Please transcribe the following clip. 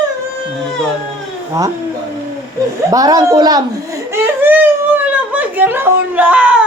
Ha? Barang kulam. Hindi mo na paggalaw na.